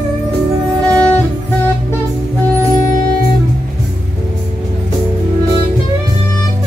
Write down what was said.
(no speech)